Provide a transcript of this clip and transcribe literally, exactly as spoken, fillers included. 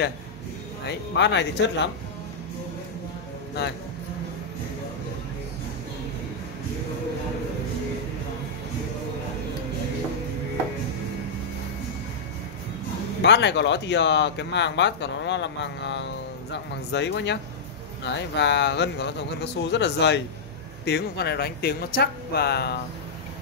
Đấy, bát này thì chất lắm. Này. Bát này của nó thì uh, cái màng bát của nó là màng uh, dạng màng giấy quá nhá. Đấy, và gân của nó là gân cao su rất là dày. Tiếng của con này đánh tiếng nó chắc và.